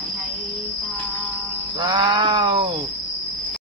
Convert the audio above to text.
Hay sao? Sao?